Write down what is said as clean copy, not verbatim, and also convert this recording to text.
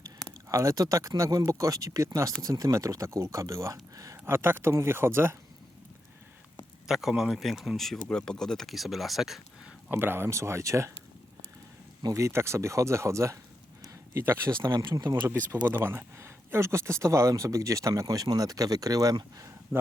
Ale to tak na głębokości 15 cm ta kulka była. A tak to mówię, chodzę. Taką mamy piękną dzisiaj w ogóle pogodę, taki sobie lasek obrałem, słuchajcie. Mówię i tak sobie chodzę, chodzę. I tak się zastanawiam, czym to może być spowodowane. Ja już go stestowałem sobie gdzieś tam, jakąś monetkę wykryłem.